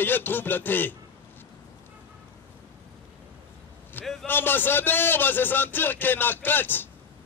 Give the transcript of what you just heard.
Trouble te. Les ambassadeurs va se sentir que na kati.